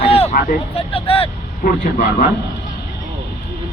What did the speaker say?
সাথে পড়ছেন বারবার।